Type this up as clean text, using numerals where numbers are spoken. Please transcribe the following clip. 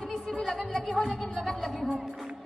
इतनी सी भी लगन लगी हो, लेकिन लगन लगी हो।